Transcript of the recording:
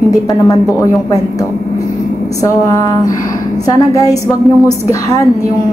Hindi pa naman buo yung kwento. So, sana guys, wag niyong husgahan yung